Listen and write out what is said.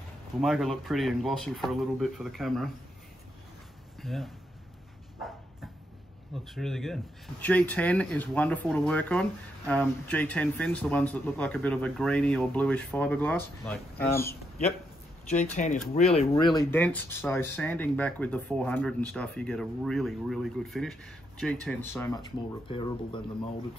We'll make it look pretty and glossy for a little bit for the camera. Yeah. Looks really good. G10 is wonderful to work on. G10 fins, the ones that look like a bit of a greeny or bluish fiberglass. Like this? Yep. G10 is really, really dense, so sanding back with the 400 and stuff, you get a really, really good finish. G10 is so much more repairable than the molded.